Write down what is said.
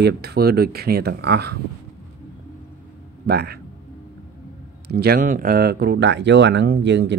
បធ្វើដូចគ្នាទាំងអស់បាទអញ្ចឹងគ្រូដាក់យកអាហ្នឹងយើង។